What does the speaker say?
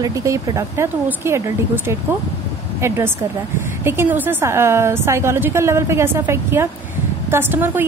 का ये प्रोडक्ट है, तो वो उसकी adult ego state को एड्रेस कर रहा है। लेकिन उसने साइकोलॉजिकल लेवल पे कैसे अफेक्ट किया कस्टमर को?